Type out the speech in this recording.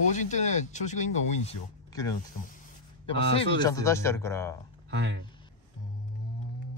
法人ってね、調子がいいんが多いんですよ。距離乗ってても。やっぱ整備ちゃんと出してあるから。はい。